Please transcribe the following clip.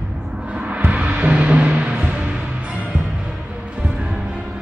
(no speech)